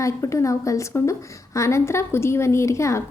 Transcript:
ಹಾಕ್ಬಿಟ್ಟು ನಾವು ಕಲಿಸ್ಕೊಂಡು ಆನಂತರ ಕುದಿಯುವ ನೀರಿಗೆ.